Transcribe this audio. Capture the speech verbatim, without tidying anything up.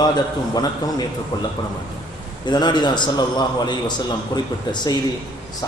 இபாதத்தும் வணக்கமும் ஏற்றுக்கொள்ளப்பட மாட்டோம். இதனாடி தான் ஸல்லல்லாஹு அலைஹி வஸல்லம் குறிப்பிட்ட செய்தி.